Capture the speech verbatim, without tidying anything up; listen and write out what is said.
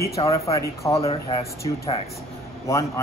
Each R F I D collar has two tags, one